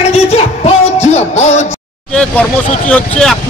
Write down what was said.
কর্মসূচি হচ্ছে।